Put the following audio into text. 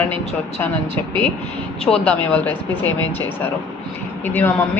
నుంచి వచ్చానని చెప్పి. చూద్దాం ఇవాళ రెసిపీస్ ఏమేం చేశారో. ఇది మా మమ్మీ.